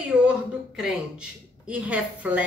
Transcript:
Do crente e reflete.